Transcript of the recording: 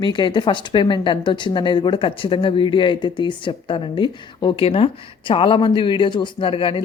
మీకైతే first payment ఎంత వచ్చింది అనేది కూడా ఖచ్చితంగా వీడియో అయితే తీసి చెప్తానండి, ఓకేనా? చాలామంది వీడియో చూస్తున్నారు కానీ.